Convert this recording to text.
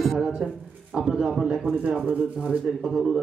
ভাইরা আছেন, আপনারা আপনার লেখনীতে আপনাদের ধারে যে কথাগুলো।